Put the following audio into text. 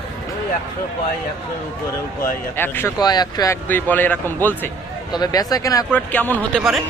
ওই 100 কয়, 100-র উপরেও কয়। 100 কয়, 101 2 বলে, এরকম বলছে। তবে বেচা কেনা অ্যাকুরেট কেমন হতে পারে?